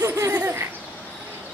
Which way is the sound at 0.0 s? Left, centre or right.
Right.